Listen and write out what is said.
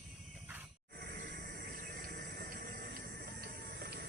(no speech)